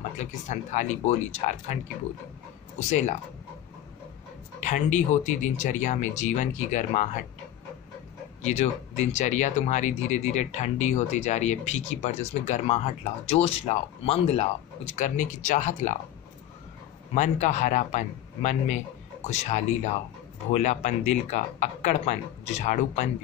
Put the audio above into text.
मतलब कि संथाली बोली, झारखंड की बोली, उसे लाओ। ठंडी होती दिनचर्या में जीवन की गर्माहट। ये जो दिनचर्या तुम्हारी धीरे धीरे ठंडी होती जा रही है, फीकी पड़ जाए, उसमें गर्माहट लाओ, जोश लाओ, उमंग लाओ, कुछ करने की चाहत लाओ। मन का हरापन, मन में खुशहाली लाओ। भोलापन दिल का, अक्कड़पन, जुझारूपन भी।